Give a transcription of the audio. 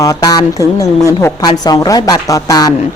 อตันถึง 16,200 บาทต่อตัน